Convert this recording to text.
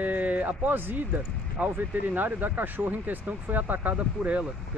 Após ida ao veterinário da cachorra em questão que foi atacada por ela,